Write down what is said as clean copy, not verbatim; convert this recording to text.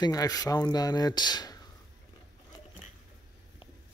Thing I found on it.